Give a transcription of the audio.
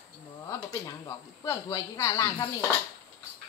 บ่เป็นหยังดอก เปลืองถ้วยขี้ข้าล้างซ้ำนี่